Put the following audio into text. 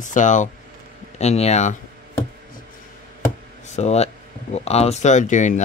So, and yeah. So I'll start doing that.